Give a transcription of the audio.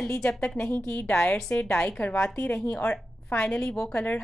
जब तक नहीं की, डायर से डाई करवाती रही और फाइनली वो कलर।